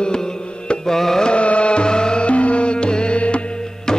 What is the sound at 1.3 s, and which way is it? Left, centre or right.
Music, left.